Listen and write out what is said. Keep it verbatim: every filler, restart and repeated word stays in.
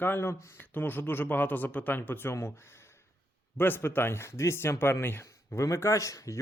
Тому що дуже багато запитань по цьому. Без питань. двісті амперний вимикач.